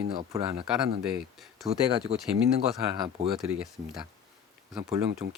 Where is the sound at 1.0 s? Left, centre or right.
Centre.